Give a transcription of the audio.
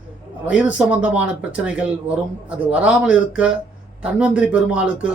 வயிறு சம்பந்தமான பிரச்சனைகள் வரும். அது வராமல் இருக்க தன்வந்திரி பெருமாளுக்கு